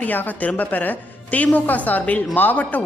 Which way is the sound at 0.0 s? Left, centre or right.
Left.